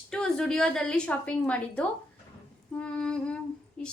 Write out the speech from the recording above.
ಇಷ್ಟು ಜುಡಿಯೋದಲ್ಲಿ ಶಾಪಿಂಗ್ ಮಾಡಿದ್ದು.